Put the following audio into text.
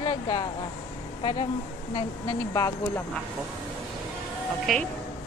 Talaga, parang nanibago lang ako. Okay?